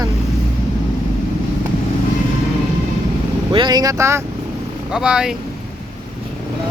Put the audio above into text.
Kuya, ingat ha. Bye-bye.